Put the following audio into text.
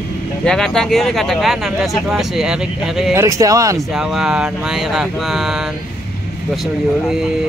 Ya kadang kiri, kadang kanan, lihat situasi. Erik Setiawan. Setiawan, Mai Rahman, Gusnul Yuli.